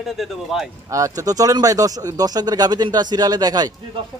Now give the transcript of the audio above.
দিয়ে দেবো ভাই। আচ্ছা, তো চলেন ভাই, দর্শকদের গাভী তিনটা সিরিয়ালে দেখাই। জি, দর্শক।